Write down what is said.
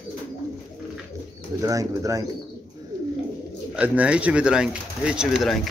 بدرنك بدرنك عندنا هيك بدرنك، هيك بدرنك.